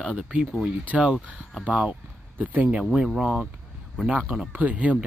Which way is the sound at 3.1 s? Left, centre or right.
Centre.